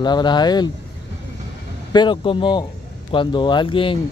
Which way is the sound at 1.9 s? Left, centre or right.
Centre.